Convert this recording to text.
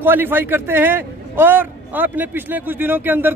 Qualify करते हैं। और आपने पिछले कुछ दिनों के अंदर।